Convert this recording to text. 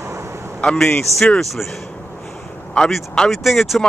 I mean, seriously. I be thinking to